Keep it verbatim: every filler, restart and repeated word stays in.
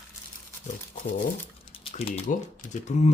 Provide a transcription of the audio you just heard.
넣고 그리고 이제 분말.